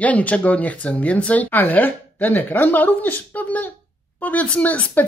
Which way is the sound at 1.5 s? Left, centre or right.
Left.